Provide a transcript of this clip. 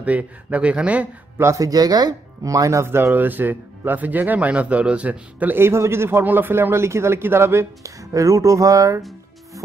দেখো, এখানে প্লাসের জায়গায় মাইনাস দেওয়া রয়েছে, প্লাসের জায়গায় মাইনাস দেওয়া রয়েছে। তাহলে এইভাবে যদি ফর্মুলা ফেলে আমরা লিখি, তাহলে কি দাঁড়াবে? Root over.